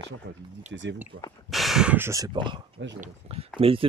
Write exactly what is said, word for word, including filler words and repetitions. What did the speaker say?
Quand il dit taisez-vous, quoi. Je sais pas. Ouais, je... Mais il était